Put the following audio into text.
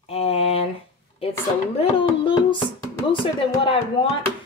And it's a little looser than what I want.